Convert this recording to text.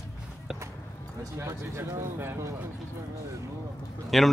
Jenom.